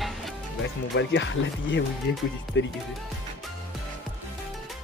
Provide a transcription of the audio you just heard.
Guys mobile की हालत ये हुई है कुछ इस तरीके से।